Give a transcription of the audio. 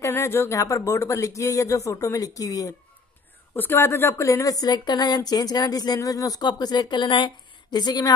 करना है जो यहाँ पर बोर्ड पर लिखी हुई है या जो फोटो में लिखी हुई है। उसके बाद में जो आपको लैंग्वेज सिलेक्ट करना है या चेंज करना है जिस लैंग्वेज में, उसको आपको सिलेक्ट कर लेना है। जैसे कि मैं।